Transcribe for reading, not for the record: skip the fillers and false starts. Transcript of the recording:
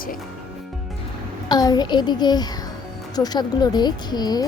আর এদিকে প্রসাদগুলো রেখে।